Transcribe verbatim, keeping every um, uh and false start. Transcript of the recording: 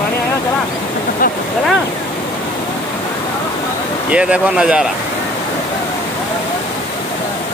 ये देखो नज़ारा।